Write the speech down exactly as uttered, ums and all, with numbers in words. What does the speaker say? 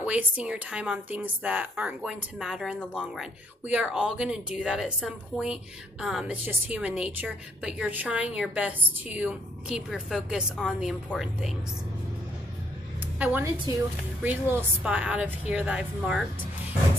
Wasting your time on things that aren't going to matter in the long run. We are all gonna do that at some point. Um, it's just human nature, but you're trying your best to keep your focus on the important things. I wanted to read a little spot out of here that I've marked. It